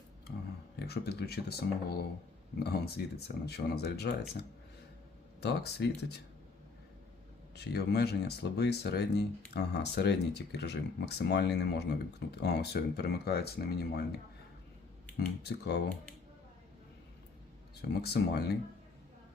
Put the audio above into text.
Ага, якщо підключити саму голову, а он світиться, на що вона заряджається. Так, світить. Чи є обмеження? Слабий, середній. Ага, середній тільки режим. Максимальний не можна вімкнути. А, ось він перемикається на мінімальний. Цікаво. Все, максимальний.